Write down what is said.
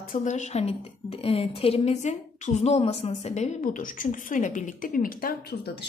Atılır. Hani terimizin tuzlu olmasının sebebi budur. Çünkü suyla birlikte bir miktar tuz da dışarı.